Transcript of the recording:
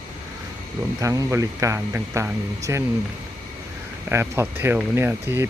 รวมทั้งบริการต่างๆ อย่างเช่น Airport Trail เนี่ยที่